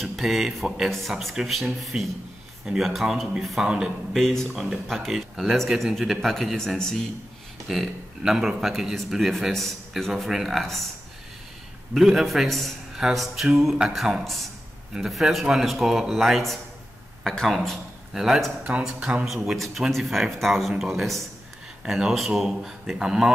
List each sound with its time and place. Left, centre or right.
0.0 s speech: centre
2.9 s speech: centre
7.6 s speech: centre
11.9 s speech: centre
18.1 s speech: centre
18.6 s speech: centre
19.2 s speech: centre